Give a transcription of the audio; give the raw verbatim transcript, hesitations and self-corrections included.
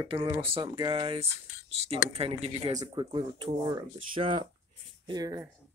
A little something, guys. Just give kind of give you guys a quick little tour of the shop here.